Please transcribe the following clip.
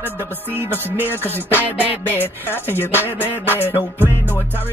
Double C, no Chanel, 'cause she bad, bad, bad. And you bad, bad, bad. No plan, no Atari.